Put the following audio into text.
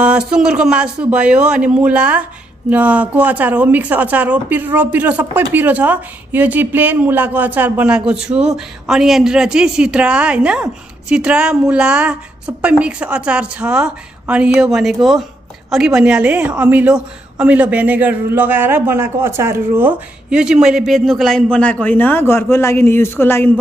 सुँगुरको मासु भयो अनि मुला को अचार हो, मिक्स अचार हो, पिरो पिरो सबै पिरो छ। यो चाहिँ प्लेन मुलाको अचार बनाएको छु। अनि यहाँनिर चाहिँ सित्रा हैन, सित्रा मुला सबै मिक्स अचार छ। अनि यो भनेको अघि भनिहालेँ अमिलो अमिलो भेनेगरहरू लगाएर बनाएको अचारहरू हो। यो चाहिँ मैले बेच्नुको लागि बनाएको होइन, घरको लागि युजको लागि।